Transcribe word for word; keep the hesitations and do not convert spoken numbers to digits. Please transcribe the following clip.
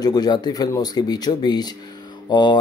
जो गुजराती फिल्म है उसके बीचों बीच। और।